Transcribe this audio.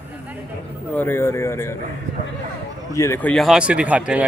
अरे अरे अरे अरे, ये देखो यहाँ से दिखाते हैं।